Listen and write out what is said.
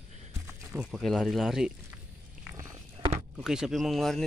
Oh, pakai lari-lari. Oke, siapa yang mau ngeluarin?